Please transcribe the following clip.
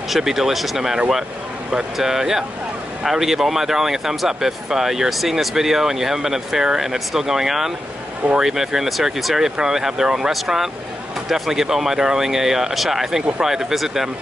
Should be delicious no matter what. But yeah, I would give Oh My Darling a thumbs up if you're seeing this video and you haven't been to the fair and it's still going on, or even if you're in the Syracuse area, probably have their own restaurant. Definitely give Oh My Darling a shot. I think we'll probably have to visit them.